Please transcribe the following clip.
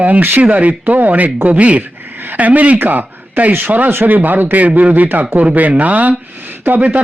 অংশীদারিত্ব অনেক গভীর। আমেরিকা তাই সরাসরি ভারতের বিরোধিতা করবে না, তবে তারা।